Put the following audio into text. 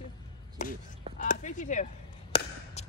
Jeez. 3-2-2.